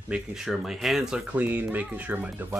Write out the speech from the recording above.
Making sure my hands are clean, making sure my device